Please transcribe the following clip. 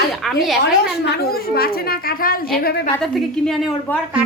আমি একাই রান্না মানুষ বাঁচে না কাঁঠাল, যেভাবে বাজার থেকে কিনে আনে ওর বর।